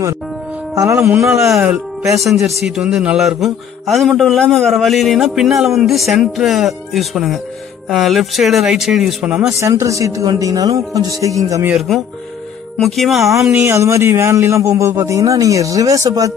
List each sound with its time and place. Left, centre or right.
0.7 s speech: right
2.1 s a man's voice: centre
2.6 s a man's voice: centre
9.6 s speech: right
12.8 s a man's voice: centre
13.5 s speech: right